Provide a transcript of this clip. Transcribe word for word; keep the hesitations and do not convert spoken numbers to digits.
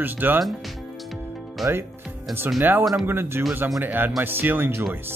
Done, right? And so now what I'm gonna do is I'm gonna add my ceiling joists.